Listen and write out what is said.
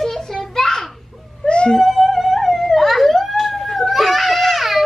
She's back.